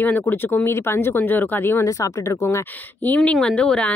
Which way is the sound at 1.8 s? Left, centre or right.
Left.